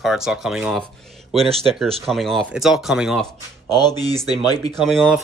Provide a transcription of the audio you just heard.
Cardstock coming off, winner stickers coming off. It's all coming off. All these, they might be coming off.